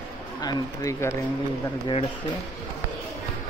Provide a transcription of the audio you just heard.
Entry करेंगे इधर gate से।